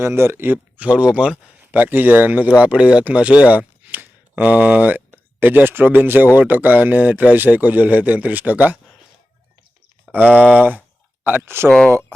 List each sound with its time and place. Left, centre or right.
0.0 s speech: right
10.2 s speech: centre
10.6 s speech: right